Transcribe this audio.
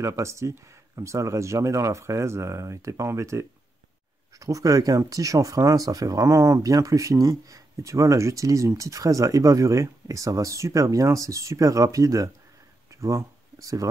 La pastille, comme ça elle reste jamais dans la fraise, et t'es pas embêté. Je trouve qu'avec un petit chanfrein, ça fait vraiment bien plus fini. Et tu vois, là, j'utilise une petite fraise à ébavurer et ça va super bien, c'est super rapide. Tu vois, c'est